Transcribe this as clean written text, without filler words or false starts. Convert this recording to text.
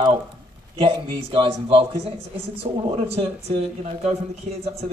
Getting these guys involved, because it's a tall order to go from the kids up to the